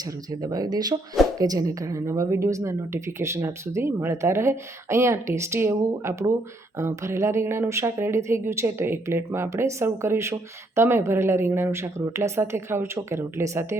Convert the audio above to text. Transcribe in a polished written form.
જરૂરથી દબાવી દેશો કે જેને કારણે નવા વિડીયોઝના નોટિફિકેશન આપ સુધી મળતા રહે. અહીંયા ટેસ્ટી એવું આપણું ભરેલા રીંગણાનું શાક રેડી થઈ ગયું છે, તો એક પ્લેટમાં આપણે સર્વ કરીશું. તમે ભરેલા રીંગણાનું શાક રોટલા સાથે ખાઓ છો કે રોટલી સાથે?